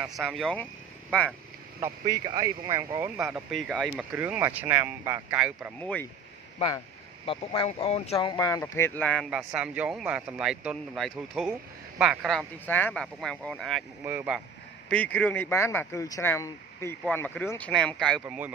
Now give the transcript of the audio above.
សាមយ៉ុងបាទ12កៅអីពុកម៉ែបងប្អូនបាទ12កៅអីមួយគ្រឿងមួយឆ្នាំបាទ96បាទ។ បាទពុកម៉ែបងប្អូនចង់បានប្រភេទឡានបាទសាមយ៉ុងបាទតម្លៃទុនតម្លៃធូរធូរបាទក្រោមទីផ្សារបាទពុកម៉ែបងប្អូនអាចមកមើលបាទពីរគ្រឿងនេះបានបាទគឺឆ្នាំ2000មួយគ្រឿងឆ្នាំ96។